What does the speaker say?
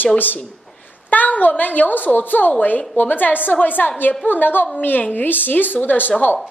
修行。当我们有所作为，我们在社会上也不能够免于习俗的时候。